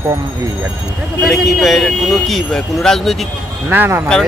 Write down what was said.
কম আর কি। মানে কি কোনো রাজনৈতিক না না না।